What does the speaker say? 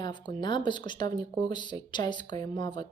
На безкоштовні курси чеської мови.